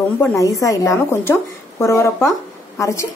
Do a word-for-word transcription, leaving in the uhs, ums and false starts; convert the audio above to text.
ரொம்ப நைஸாக இல்லாமல் கொஞ்சம் கொரகொரப்பாக அரைச்சி.